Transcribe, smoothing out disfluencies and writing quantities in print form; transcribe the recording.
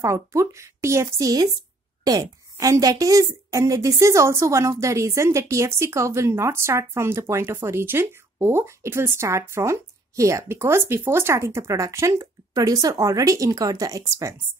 Output, TFC is 10. And this is also one of the reason the TFC curve will not start from the point of origin O, it will start from here, because before starting the production, producer already incurred the expense.